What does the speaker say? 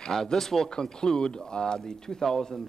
This will conclude the 2000.